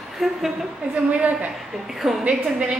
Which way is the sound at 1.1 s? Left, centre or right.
Right.